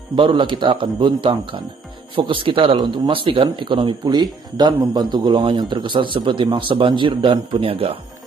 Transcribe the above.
barulah kita akan bentangkan. Fokus kita adalah untuk memastikan ekonomi pulih dan membantu golongan yang terkesan seperti mangsa banjir dan peniaga.